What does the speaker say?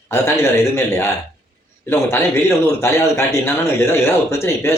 அதை தாண்டி வேற எதுவுமே இல்லையா? இல்லை உங்க தலை வெளியில வந்து ஒரு தலையாவது காட்டி என்னன்னு ஏதாவது ஒரு பிரச்சனை.